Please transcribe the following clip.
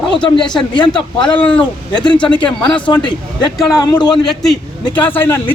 ప్రభుత్వం చేసే నియంత పాలనను ఎదిరించడానికే మనస్సు వంటి ఎక్కడ అమ్ముడు ఓని వ్యక్తి నికాసైన.